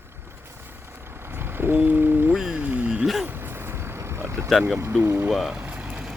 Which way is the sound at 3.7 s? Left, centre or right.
Right.